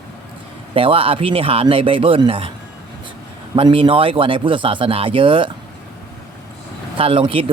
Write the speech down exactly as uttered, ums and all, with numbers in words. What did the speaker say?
แต่ว่าอภินิหารในไบเบิลนะ มันมีน้อยกว่าในพุทธศาสนาเยอะ ท่านลองคิด